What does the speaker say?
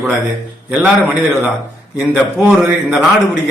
கூடாது. எல்லாரும் மனிதர்கள் தான். இந்த போர், இந்த நாடு பிடிக்க.